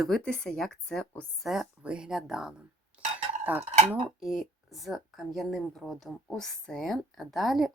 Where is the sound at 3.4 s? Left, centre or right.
Right.